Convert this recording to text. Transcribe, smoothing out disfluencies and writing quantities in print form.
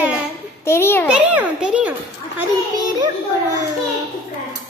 தெரியும் தெரியும் தெரியும். அதுக்கு பேரு ஒரு.